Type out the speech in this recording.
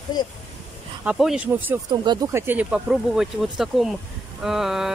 А помнишь, мы все в том году хотели попробовать вот в таком.